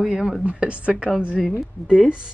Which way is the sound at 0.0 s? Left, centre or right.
Centre.